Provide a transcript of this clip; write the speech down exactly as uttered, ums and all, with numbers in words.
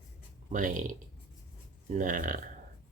ไม่ น่า